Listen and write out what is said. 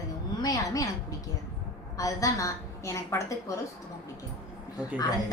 உண்மையாலுமே எனக்கு பிடிக்காது. அதுதான் நான் எனக்கு படத்துக்கு போகிறது சுத்தமாக பிடிக்காது. ஓகே. அந்த.